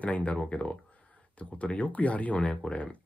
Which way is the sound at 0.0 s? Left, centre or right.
Left.